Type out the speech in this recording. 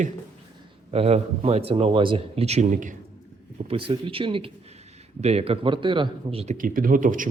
Мається на увазі лічильники. Описують лічильники, деяка квартира, вже такий підготовчий.